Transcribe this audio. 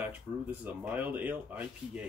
Batch brew. This is a mild ale IPA.